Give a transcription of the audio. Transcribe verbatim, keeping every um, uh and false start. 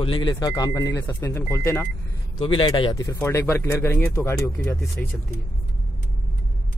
खोलने के लिए, इसका काम करने के लिए सस्पेंशन खोलते ना तो भी लाइट आ जाती है। फिर फॉल्ट एक बार क्लियर करेंगे तो गाड़ी ओके हो जाती है, सही चलती है।